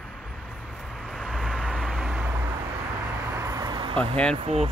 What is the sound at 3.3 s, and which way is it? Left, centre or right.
Vehicle, right.